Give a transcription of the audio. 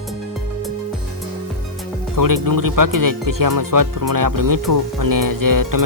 થોડીક ડુંગળી પાકી જાય પછી આમાં સ્વાદ પ્રમાણે આપણે મીઠું અને જે.